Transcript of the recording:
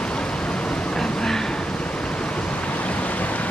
Hop.